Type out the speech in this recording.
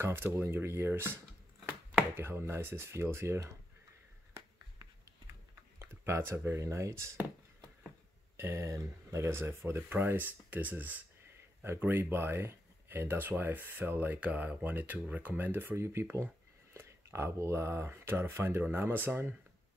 Comfortable in your ears. Look at how nice this feels here. The pads are very nice. And like I said, for the price, this is a great buy. And that's why I felt like I wanted to recommend it for you people. I will try to find it on Amazon.